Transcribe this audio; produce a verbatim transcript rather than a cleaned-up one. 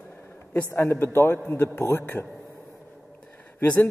ist eine bedeutende Brücke. Wir sind